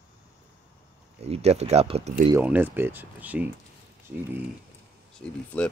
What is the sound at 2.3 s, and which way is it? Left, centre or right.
Speech, centre.